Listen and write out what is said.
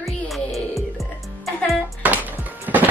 Period.